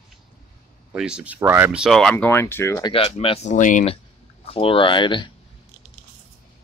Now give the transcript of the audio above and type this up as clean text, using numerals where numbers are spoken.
Please subscribe. So I got methylene chloride.